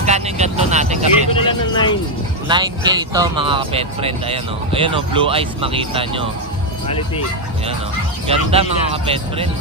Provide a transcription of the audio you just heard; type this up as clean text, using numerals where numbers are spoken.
Kano yung ganito natin, kapet Bigay ko na lang ng 9. 9K ito mga kapet friend. Ayan o. Ayan o, blue eyes makita nyo. Quality. Ayan o. Ganda mga kapet friend.